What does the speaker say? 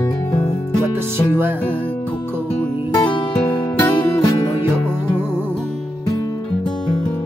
私はここにいるのよ。